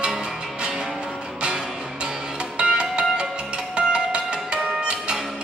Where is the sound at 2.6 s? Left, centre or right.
Right.